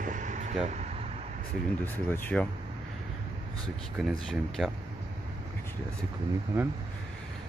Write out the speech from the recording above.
En tout cas, c'est l'une de ses voitures. Pour ceux qui connaissent GMK, vu qu'il est assez connu quand même.